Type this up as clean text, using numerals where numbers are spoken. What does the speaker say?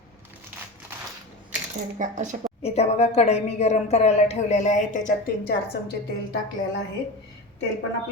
हे बघा, अशा इथं बघा, कढई मी गरम करायला ठेवलेलं आहे. त्याच्यात 3-4 चमचे तेल टाकलेलं आहे. तेल पण आपलं.